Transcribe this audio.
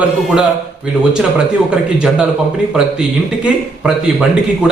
వరకు కూడా వీళ్ళు వచ్చిన ప్రతి ఒక్కరికి జెండాలు పంపిణీ, ప్రతి ఇంటికి ప్రతి బండికి కూడా.